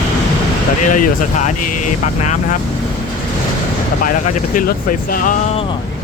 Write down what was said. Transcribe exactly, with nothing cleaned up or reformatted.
ตอนนี้เราอยู่สถานีปากน้ำนะครับ ต่อไปเราก็จะไปขึ้นรถไฟฟ้า